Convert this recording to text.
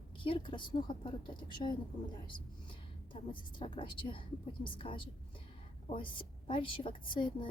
Кір, краснуха, паротит, якщо я не помиляюсь. Та медсестра краще потім скаже. Ось перші вакцини.